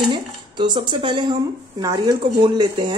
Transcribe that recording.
तो सबसे पहले हम नारियल को भून लेते हैं।